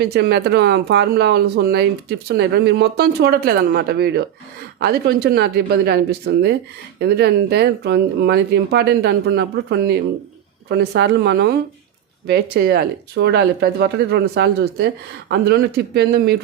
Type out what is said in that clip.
Method formulas ఉన్నాయి, tips ఉన్నాయి, మీరు మొత్తం చూడట్లేదు అనమాట వీడియో. అది కొంచెం నాకు ఇబ్బందిగా అనిపిస్తుంది. ఎందుకంటే మనకి ఇంపార్టెంట్ అనుకున్నప్పుడు కొన్నిసార్లు మనం వెయిట్ చేయాలి, చూడాలి. ప్రతి ఒక్కటి 2 సార్లు చూస్తే అందులోని టిప్ ఏందో మీకు.